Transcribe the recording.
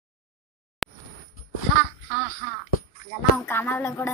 ஹா, ஹா, ஹா. இதெல்லாம் உன் கனவுல கூட.